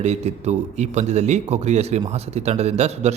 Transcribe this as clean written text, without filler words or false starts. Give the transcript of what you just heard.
ನಡೆಯುತ್ತಿತ್ತು. ಈ ಪಂದ್ಯದಲ್ಲಿ ಕೊಗ್ರಿಯ ಶ್ರೀ ಮಹಾಸತಿ ತಂಡದಿಂದ ಸುದರ್ಶನ್.